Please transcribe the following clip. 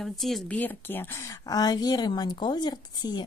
В цій збірці Віри Манько «Взірці.